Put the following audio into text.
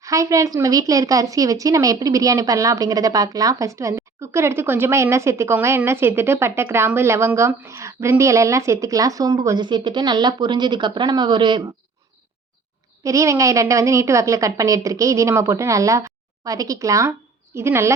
Hi friends, நம்ம வீட்டில் இருக்க அரிசியை வச்சு நம்ம எப்படி பிரியாணி பண்ணலாம் அப்படிங்கிறத பார்க்கலாம். ஃபஸ்ட்டு வந்து குக்கர் எடுத்து கொஞ்சமாக எண்ணெய் சேர்த்துக்கோங்க. எண்ணெய் சேர்த்துட்டு பட்டை, கிராம்பு, லவங்கம், பிரிந்தி இலையெல்லாம் சேர்த்துக்கலாம். சோம்பு கொஞ்சம் சேர்த்துட்டு நல்லா பொரிஞ்சதுக்கப்புறம் நம்ம ஒரு பெரிய வெங்காயம் ரெண்டை வந்து நீட்டு வாக்கில் கட் பண்ணி எடுத்துருக்கேன். இதையும் நம்ம போட்டு நல்லா வதக்கிக்கலாம். இது நல்லா